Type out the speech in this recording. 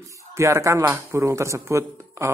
Biarkanlah burung tersebut.